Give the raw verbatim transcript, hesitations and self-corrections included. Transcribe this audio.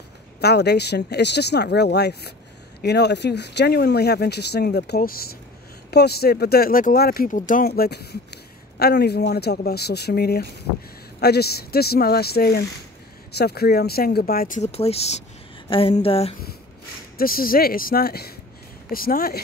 Validation. It's just not real life. You know, if you genuinely have interest in the post, post it. But the, like a lot of people don't. Like, I don't even want to talk about social media. I just, this is my last day in South Korea. I'm saying goodbye to the place, and uh, this is it. It's not, it's not.